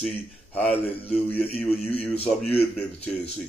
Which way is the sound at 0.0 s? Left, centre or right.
Centre.